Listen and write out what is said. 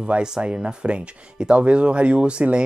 Vai sair na frente. E talvez o Haryu se lembre.